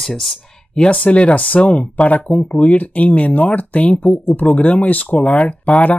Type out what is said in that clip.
E aceleração para concluir em menor tempo o programa escolar para